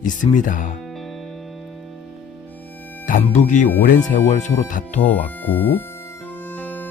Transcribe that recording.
있습니다. 남북이 오랜 세월 서로 다퉈왔고.